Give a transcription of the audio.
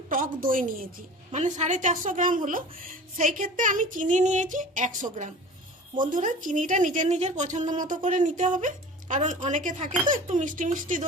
টক দই নিয়েছি, মানে 450 গ্রাম হলো। সেই ক্ষেত্রে আমি চিনি নিয়েছি 100 গ্রাম। বন্ধুরা, চিনিটা নিজের নিজের পছন্দ মতো করে নিতে হবে, কারণ অনেকে থাকে তো একটু মিষ্টি মিষ্টি।